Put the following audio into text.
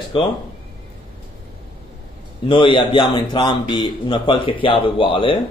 Noi abbiamo entrambi una qualche chiave uguale.